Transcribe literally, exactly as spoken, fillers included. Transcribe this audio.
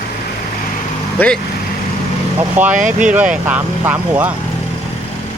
เฮ้ย เอาคอยให้พี่ด้วยสามสามหัว